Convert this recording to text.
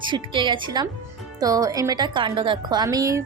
ছিটকে গেছিলাম। তো এই মেয়েটার কাণ্ড দেখো, আমি।